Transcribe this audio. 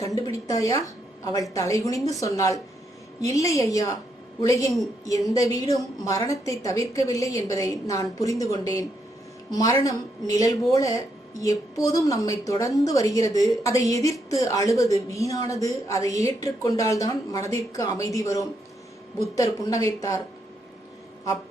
கண்டுபிடித்தாயா? அவள் தலைகுனிந்து சொன்னாள். இல்லை ஐயா, உலகின் எந்த வீடும் மரணத்தை தவிர்க்கவில்லை என்பதை நான் புரிந்து கொண்டேன். மரணம் நிழல் போல எப்போதும் நம்மை தொடர்ந்து வருகிறது. அதை எதிர்த்து அழுவது வீணானது. அதை ஏற்றுக்கொண்டால்தான் மனதிற்கு அமைதி வரும். புத்தர் புன்னகைத்தார்.